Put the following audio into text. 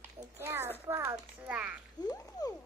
你这样不好吃啊。嗯。